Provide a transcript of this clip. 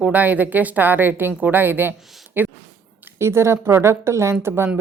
ಕೂಡ ಇದಕ್ಕೆ star rating ಕೂಡ ಇದೆ. ಇದರ ಪ್ರಾಡಕ್ಟ್ ಲೆಂತ್ ಬಂದ್ಬಿಟ್ಟು.